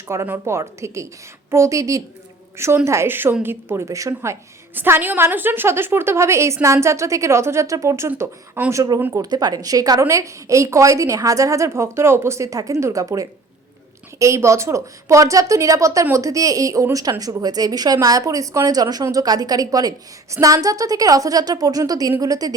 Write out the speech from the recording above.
করানোর পর থেকেই প্রতিদিন সন্ধ্যায় সঙ্গীত পরিবেশন হয়। স্থানীয় মানুষজন স্বতঃস্ফূর্তভাবে এই স্নানযাত্রা থেকে রথযাত্রা পর্যন্ত অংশগ্রহণ করতে পারেন। সেই কারণে এই কয়দিনে হাজার হাজার ভক্তরা উপস্থিত থাকেন দুর্গাপুরে। এই বছরও পর্যাপ্ত নিরাপত্তার মধ্যে দিয়ে এই অনুষ্ঠান শুরু হয়েছে। এ বিষয়ে মায়াপুর ইসকনের জনসংযোগ আধিকারিক বলেন, স্নানযাত্রা থেকে রথযাত্রা পর্যন্ত দিনগুলোতে।